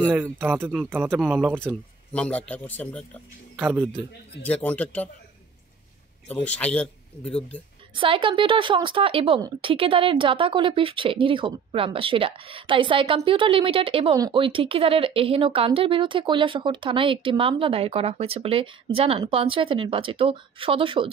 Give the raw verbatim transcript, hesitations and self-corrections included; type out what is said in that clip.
থানাতে থানাতে মামলা করছেন? মামলা একটা করছি আমরা একটা। কার বিরুদ্ধে? যে কন্ট্রাক্টর এবং সাইয়ের বিরুদ্ধে। সাই কম্পিউটার সংস্থা এবং ঠিকাদারের জাতাকলে পিষছে নিরীহ গ্রামবাসীরা। তাই সাই কম্পিউটার লিমিটেড এবং ওই ঠিকাদারের এহেন কাণ্ডের বিরুদ্ধে কৈলাসহর থানায় একটি মামলা দায়ের করা হয়েছে বলে জানান পঞ্চায়েত নির্বাচিত সদস্য।